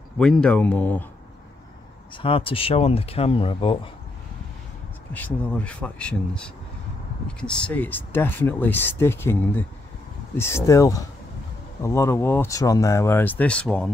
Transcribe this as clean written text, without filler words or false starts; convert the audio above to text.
Window more. It's hard to show on the camera, but especially with all the reflections, you can see it's definitely sticking. There's still a lot of water on there, whereas this one